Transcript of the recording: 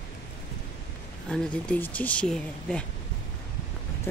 ཨ་ནཱ་འདི་ཏེ་ཅིག་ཤེས་སྦེ།